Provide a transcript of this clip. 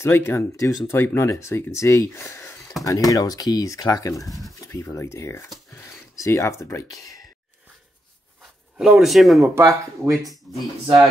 Like and do some typing on it so you can see and hear those keys clacking, which people like to hear. See you after the break. Hello, the Shim, and we're back with the ZAGG.